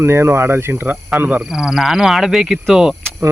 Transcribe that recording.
నేను ఆడాల్సింట్రా ಅನ್ಬಾರ್ದು. ನಾನು ಆಡಬೇಕಿತ್ತು.